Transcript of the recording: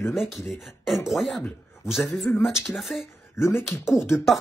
Le mec, il est incroyable. Vous avez vu le match qu'il a fait? Le mec, il court de partout.